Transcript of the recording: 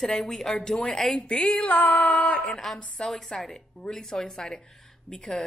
Today we are doing a vlog and I'm so excited, really so excited, because